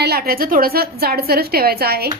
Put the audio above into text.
लाटायचं, थोडंसं जाडसरच ठेवायचं आहे.